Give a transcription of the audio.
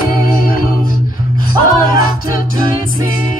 All I have to do is be.